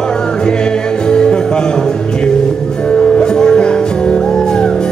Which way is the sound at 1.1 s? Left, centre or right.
Centre.